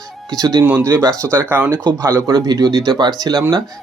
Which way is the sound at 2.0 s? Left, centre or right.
Right.